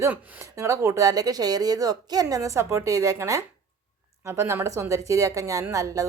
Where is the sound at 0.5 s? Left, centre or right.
Right.